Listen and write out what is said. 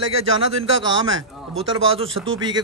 लगे जाना तो इनका काम है, कबूतरबाज तो सत्तू पी के।